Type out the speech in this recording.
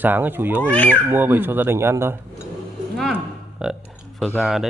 Sáng thì chủ yếu mình mua về cho gia đình ăn thôi. Ngon. Đấy, phở gà đây.